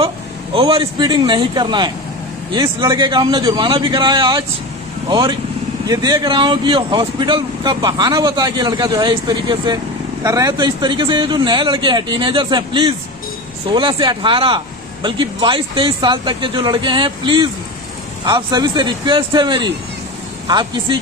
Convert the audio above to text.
Over speeding नहीं करना है। ये इस लड़के का हमने जुर्माना भी कराया आज, और ये देख रहा हूँ कि ये हॉस्पिटल का बहाना बता के लड़का जो है इस तरीके से कर रहे हैं। तो इस तरीके से ये जो नए लड़के हैं, टीनेजर्स हैं, प्लीज 16 से 18 बल्कि 22-23 साल तक के जो लड़के हैं, प्लीज आप सभी से रिक्वेस्ट है मेरी, आप किसी।